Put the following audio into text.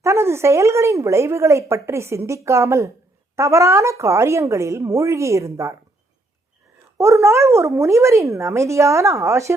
தனது செயல்களின் விளைவுகளை பற்றி சிந்திக்காமல் தவறான காரியங்களில் மூழ்கியிருந்தார். ஒரு நாள் ஒரு முனிவரின் அமைதியான